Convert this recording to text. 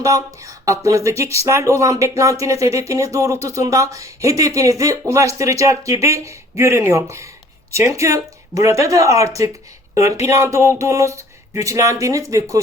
Aklınızdaki kişilerle olan beklentiniz, hedefiniz doğrultusunda hedefinizi ulaştıracak gibi görünüyor. Çünkü burada da artık ön planda olduğunuz, güçlendiğiniz ve